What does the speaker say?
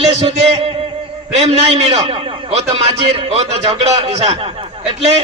છેલ્લે સુધી પ્રેમ નાય મળ્યો, ઓ તો માજીર, ઓ તો ઝઘડો ઈસા. એટલે.